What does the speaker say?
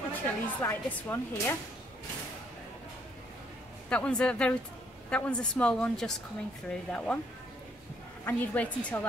The chilies like this one here. That one's a small one just coming through, that one. And you'd wait until